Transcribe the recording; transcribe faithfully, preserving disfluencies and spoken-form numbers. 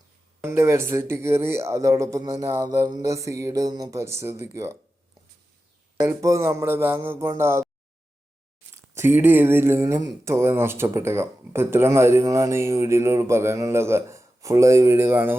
ആധാറിന്റെ വെബ്സൈറ്റിൽ കയറി അതോടൊപ്പം തന്നെ ആധാറിന്റെ സീഡ് ഒന്ന് പരിശോധിക്കുക. ചിലപ്പോൾ നമ്മുടെ bank account seed ചെയ്തില്ലെങ്കിലും തുക നഷ്ടപ്പെട്ടേക്കാം. അപ്പോൾ ഇത്തരം കാര്യങ്ങളാണ് ഈ വീഡിയോയിലൂടെ പറയാനുള്ളത്. ഫുള്ളായി വീഡിയോ കാണുക.